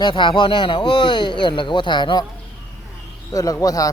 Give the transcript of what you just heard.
แม่ถ่าพ่อแน่นะโอ้ยเอื้อนแล้วก็บ่ถ่าเนาะ เอื้อนแล้วก็บ่ถ่า